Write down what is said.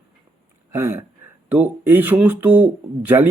হ্যাঁ, তো এই সমস্ত জালিয়াতি।